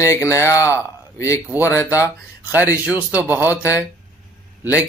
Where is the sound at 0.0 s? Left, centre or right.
Left.